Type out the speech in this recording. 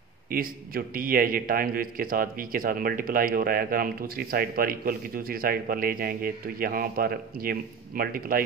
इस जो टी है, ये टाइम जो इसके साथ वी के साथ मल्टीप्लाई हो रहा है, अगर हम दूसरी साइड पर इक्वल की दूसरी साइड पर ले जाएंगे तो यहाँ पर ये मल्टीप्लाई।